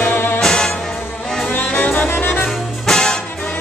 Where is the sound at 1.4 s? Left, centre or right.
Left.